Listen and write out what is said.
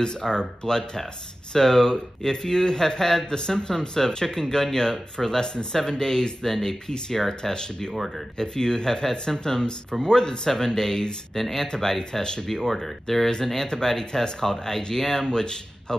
Are blood tests. So if you have had the symptoms of chikungunya for less than 7 days, then a PCR test should be ordered. If you have had symptoms for more than 7 days, then antibody tests should be ordered. There is an antibody test called IgM, which helps